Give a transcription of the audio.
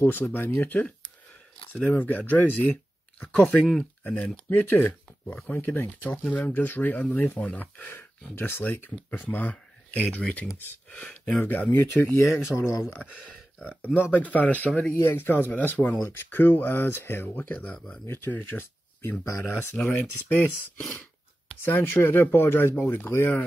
Closely by Mewtwo. So then we've got a Drowzee, a Koffing, and then Mewtwo. What a coinkydink. Talking about him just right underneath on her. Just like with my head ratings. Then we've got a Mewtwo EX, although I'm not a big fan of some of the EX cards, but this one looks cool as hell. Look at that, man. Mewtwo is just being badass. Another empty space. Sandshrew, I do apologise about all the glare.